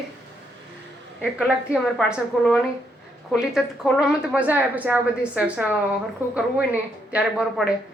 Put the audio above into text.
એક કલાકથી અમારે પાર્સલ ખોલવાની, ખોલી તો ખોલવામાં તો મજા આવે, પછી આ બધી હરખું કરવું હોય ને ત્યારે બર પડે.